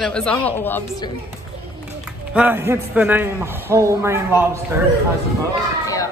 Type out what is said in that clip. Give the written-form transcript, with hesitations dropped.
It was a whole lobster. Hence the name Whole Maine Lobster, I suppose. Yeah.